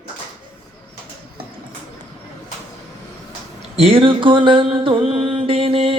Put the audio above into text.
ఇరుకునందుండినే.